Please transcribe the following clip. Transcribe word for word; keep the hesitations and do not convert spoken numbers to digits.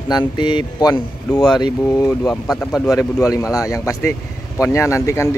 Nanti P O N dua ribu dua puluh empat apa dua ribu dua puluh lima lah. Yang pasti P O N-nya nanti kan.